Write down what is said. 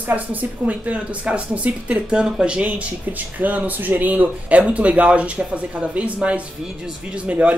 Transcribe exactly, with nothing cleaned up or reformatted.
Os caras estão sempre comentando, tem os caras que estão sempre tretando com a gente, criticando, sugerindo. É muito legal, a gente quer fazer cada vez mais vídeos, vídeos melhores.